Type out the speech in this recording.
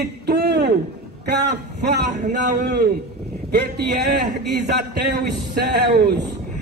Tu, Cafarnaum, que te ergues até os céus,